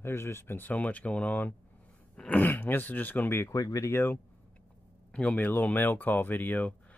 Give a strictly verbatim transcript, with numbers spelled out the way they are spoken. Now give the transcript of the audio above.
There's just been so much going on. This is just gonna be a quick video. It's gonna be a little mail call video.